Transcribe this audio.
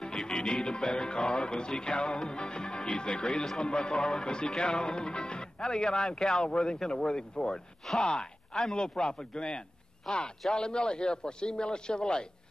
If you need a better car, go see Cal. He's the greatest one by far, go see Cal. And again, I'm Cal Worthington of Worthington Ford. Hi, I'm Low Profit Glenn. Hi, Charlie Miller here for C. Miller Chevrolet.